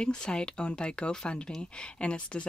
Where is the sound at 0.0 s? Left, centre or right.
Centre.